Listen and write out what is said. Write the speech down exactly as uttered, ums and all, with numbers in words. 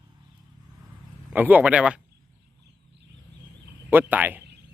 เอาคือออกไปได้วะ ว่าตาย